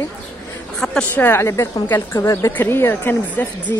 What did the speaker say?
خاطرش على بالكم قالك بكري كان بزاف.